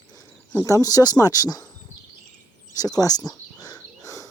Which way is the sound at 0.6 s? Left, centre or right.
Left.